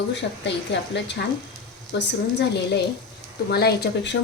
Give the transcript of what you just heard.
बघू शकता इथे आपलं छान पसरून झालेलं आहे. तुम्हाला याच्यापेक्षा